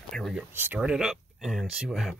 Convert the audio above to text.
Here we go. Start it up and see what happens.